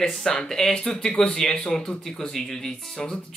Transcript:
Interessante. E tutti così, sono tutti così i giudizi, sono tutti.